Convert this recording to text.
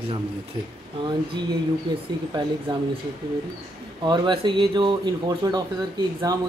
Exam दिए थे? हाँ जी, ये यूपीएससी की पहली एग्ज़ामिनेशन थी मेरी। और वैसे ये जो इन्फोर्समेंट ऑफिसर की एग्ज़ाम।